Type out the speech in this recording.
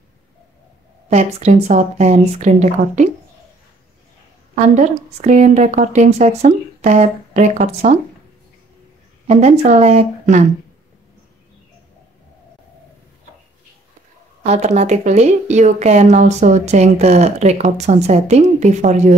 Tap screenshot and screen recording. Under screen recording section, tap record sound and then select none. Alternatively, you can also change the record sound setting before you